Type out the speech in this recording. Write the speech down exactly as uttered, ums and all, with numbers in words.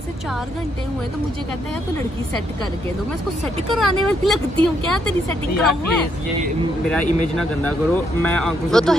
से चार घंटे हुए तो मुझे कहता है यार तो लड़की सेट करके दो। मैं इसको सेट कराने वाली लगती हूँ क्या? तेरी सेटिंग कराऊं मैं? ये मेरा इमेज ना गंदा करो, मैं आंखों से वो तो।